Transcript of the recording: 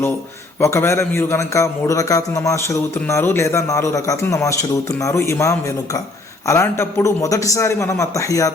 ఒకవేళ మీరు గనక 3 రకాతుల నమాజ్ చదువుతున్నారు లేదా 4 రకాతుల నమాజ్ చదువుతున్నారు ఇమాం వెనుక, అలాంటప్పుడు మొదటిసారి మనం అత్తహియాత్